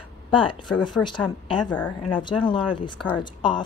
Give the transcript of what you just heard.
But for the first time ever, and I've done a lot of these cards off